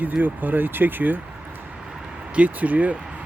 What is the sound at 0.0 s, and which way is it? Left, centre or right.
Speech, right.